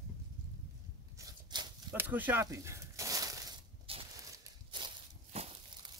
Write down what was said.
Let's go shopping.